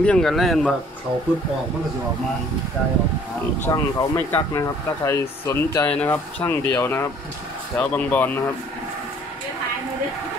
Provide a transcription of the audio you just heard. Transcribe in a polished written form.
เลี่ยงกันแน่นบ่ เขาปึ๊บออกมันก็จะออกมาใจออก ช่างเขาไม่กักนะครับ ถ้าใครสนใจนะครับ ช่างเดี่ยวนะครับ แถวบางบอนนะครับ